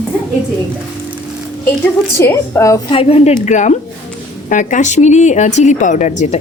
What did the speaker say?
এই যে এইটা হচ্ছে 500 গ্রাম কাশ্মীরি চিলি পাউডার যেটা।